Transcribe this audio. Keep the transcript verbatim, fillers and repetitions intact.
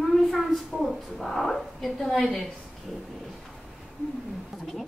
まみさんスポーツは？やってないです。 OK です。うん。